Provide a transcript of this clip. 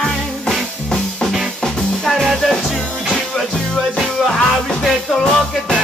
体中じわじわじわ浴びてとろけて。